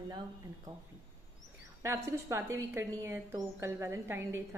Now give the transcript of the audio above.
Love and coffee. और आपसे कुछ बातें भी करनी है। तो कल वैलेंटाइन डे था।